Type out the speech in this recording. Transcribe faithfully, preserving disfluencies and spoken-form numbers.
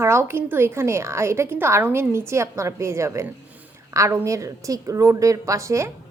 কিন্তু এখানে, এটা কিন্তু আড়ংয়ের নিচে আপনারা পেয়ে যাবেন, আড়ংয়ের ঠিক রোডের পাশে।